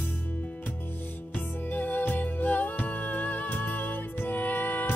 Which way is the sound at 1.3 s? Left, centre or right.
Left.